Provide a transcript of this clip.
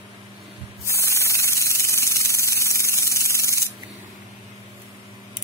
(no speech)